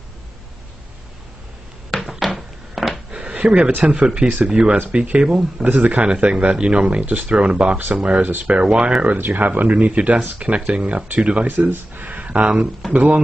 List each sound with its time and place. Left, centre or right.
1.9 s a sound: centre
3.1 s a sound: right
3.8 s speech: right
8.6 s speech: centre
9.0 s speech: right
11.7 s speech: right